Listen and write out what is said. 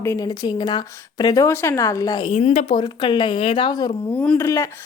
அப்படின்னு நினச்சிங்கன்னா பிரதோஷ நாளில் இந்த பொருட்களில் ஏதாவது ஒரு 3ல்.